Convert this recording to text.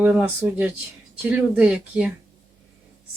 Коли нас судять ті люди, які.